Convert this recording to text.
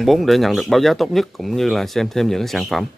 4 để nhận được báo giá tốt nhất cũng như là xem thêm những sản phẩm.